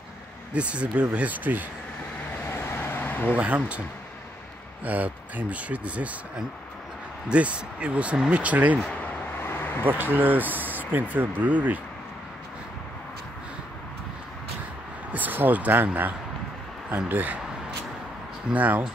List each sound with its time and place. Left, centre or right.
0.5 s speech: centre
2.4 s vehicle: left
3.3 s speech: centre
4.8 s speech: right
7.2 s speech: centre
9.4 s vehicle: left
9.8 s speech: right
15.1 s speech: right
18.5 s speech: right